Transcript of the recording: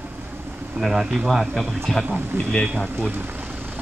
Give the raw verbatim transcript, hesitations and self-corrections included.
นราธิวาสครับอาจารย์กินเลขากุล